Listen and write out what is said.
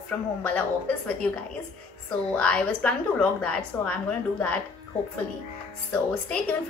From home wala office with you guys. So I was planning to vlog that, so I'm gonna do that hopefully. So stay tuned.